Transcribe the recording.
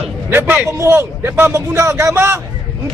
Depa pembohong. Depa mengguna agama.